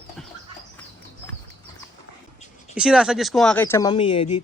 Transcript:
Isinasuggest ko nga kay Tia Mami eh, dito.